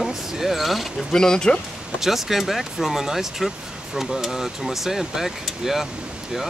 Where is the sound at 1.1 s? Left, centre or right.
Centre.